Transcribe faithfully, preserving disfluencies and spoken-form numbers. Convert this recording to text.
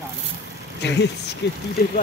Che dite qua.